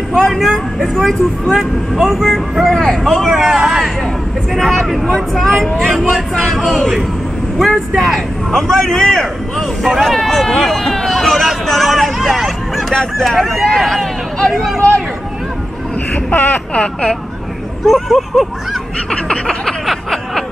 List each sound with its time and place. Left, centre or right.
0.1 s a man's voice: centre
11.1 s hubbub: centre
13.2 s speech: centre
16.1 s baby cry: left
16.7 s speech: left
17.8 s speech: centre
19.0 s snicker: centre